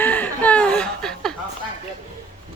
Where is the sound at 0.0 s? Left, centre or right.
Centre.